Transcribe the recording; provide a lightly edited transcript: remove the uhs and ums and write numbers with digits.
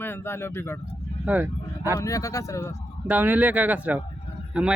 महिन्यात आल्यावर बिघड. होय. धावणी एका कचऱ्यावर असतो. दावणीला एका घसराव.